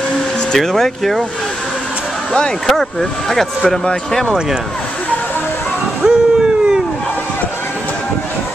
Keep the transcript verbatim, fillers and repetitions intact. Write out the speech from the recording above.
Steer the way, Q. Flying carpet? I got spit on by a camel again. Whee!